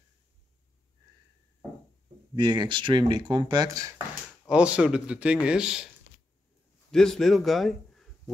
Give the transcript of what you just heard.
Being extremely compact. Also, the thing is, this little guy.